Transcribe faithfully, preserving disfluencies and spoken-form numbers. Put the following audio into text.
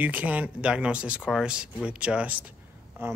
You can diagnose these scars with just um,